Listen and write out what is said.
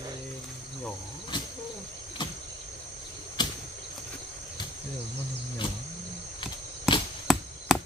Nhỏ. Bây giờ nó nhỏ.